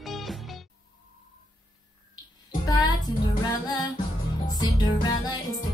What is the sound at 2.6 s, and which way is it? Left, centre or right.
Music, centre.